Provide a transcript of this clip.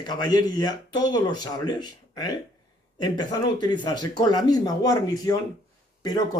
Caballería, todos los sables empezaron a utilizarse con la misma guarnición, pero con